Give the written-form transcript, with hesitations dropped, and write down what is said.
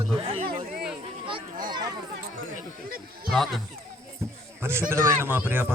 ప్రార్థన. పరిశుద్ధుడైన మా ప్రియ.